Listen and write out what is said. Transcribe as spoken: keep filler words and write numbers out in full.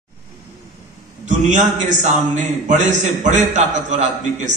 दुनिया के सामने बड़े से बड़े ताकतवर आदमी के।